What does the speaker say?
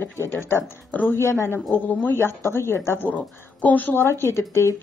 Gedirdi. Ruhiyyə mənim oğlumu yatdığı yerdə vurub. Qonşulara gedib deyib.